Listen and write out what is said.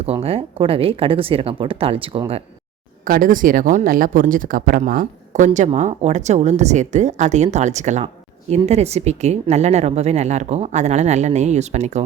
கூடவே கடுகு சீரகம் போட்டு தாளிச்சுக்கோங்க. கடுகு சீரகம் நல்லா பொரிஞ்சதுக்கு அப்புறமா கொஞ்சமாக உடச்ச உளுந்து சேர்த்து அதையும் தாளிச்சிக்கலாம். இந்த ரெசிபிக்கு நல்லெண்ணெய் ரொம்பவே நல்லாயிருக்கும். அதனால் நல்லெண்ணெயும் யூஸ் பண்ணிக்கோங்க.